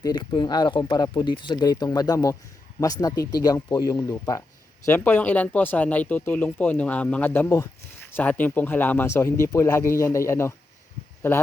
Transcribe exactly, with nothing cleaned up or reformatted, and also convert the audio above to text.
Tirik po yung araw kumpara po dito sa ganitong madamo, mas natitigang po yung lupa. So yan po yung ilan po sa naitutulong po ng uh, mga damo sa ating pong halaman. So hindi po laging yan ay ano, sa lahat.